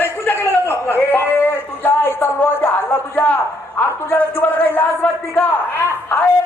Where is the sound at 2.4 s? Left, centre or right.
Left.